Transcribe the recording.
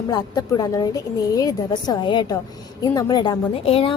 നമ്മൾ അത്തപ്പൂടാൻ തുടങ്ങിയിട്ട് ഇന്ന് 7 ദിവസമായി കേട്ടോ. ഇന്ന് നമ്മൾ ഇടാൻ പോകുന്ന 7ാം.